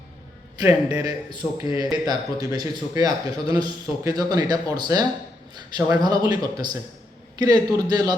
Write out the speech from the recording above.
ফ্রেন্ডের চোখে, তার প্রতিবেশীর চোখে, আত্মীয় স্বজনের চোখে যখন এটা পড়ছে, সবাই ভালো বলি করতেছে, কিরে তোর যে।